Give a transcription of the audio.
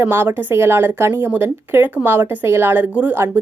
மாவட்ட செயலாளர் கனியமுதன், கிழக்கு மாவட்ட செயலாளர் குரு அன்பு.